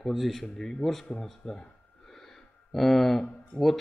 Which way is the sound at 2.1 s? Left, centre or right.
Centre.